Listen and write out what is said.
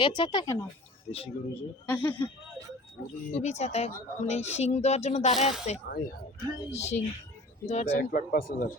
এ চেতা কেন? দেশি গরু যে। খুবই চেতা, মানে শিং দেওয়ার জন্য দাঁড়ায় আছে। শিং দেওয়ার জন্য। 1,05,000।